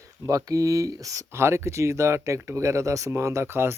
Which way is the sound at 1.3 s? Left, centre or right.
Right.